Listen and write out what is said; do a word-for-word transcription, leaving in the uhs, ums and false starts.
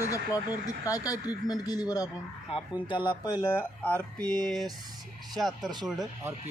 त्याच्या प्लॉटवरती काय काय ट्रीटमेंट केली बरं आपण? आपण त्याला पहिलं R P S शहात्तर सोडलं. R P.